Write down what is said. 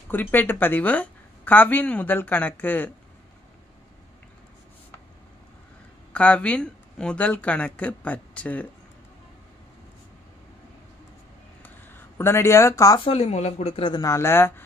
குறிப்பேட்டு பதிவு கவின் முதல் கணக்கு, கவின் முதல் கணக்கு பற்று. உடனடியாக காசோலை மூலம் கொடுக்கறதுனால.